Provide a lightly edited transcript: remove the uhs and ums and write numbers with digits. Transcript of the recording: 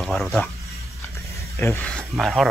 Paro da. Mar hor.